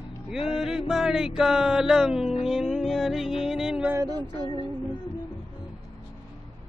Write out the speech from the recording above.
ஒரு மழைக்காலம் என் அருகினில் வரும்.